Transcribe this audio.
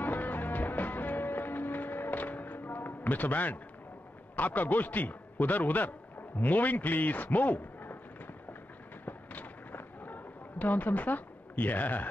Mister band, आपका गोष्ठी उधर उधर। Moving please, move. Don Samsa? Yeah.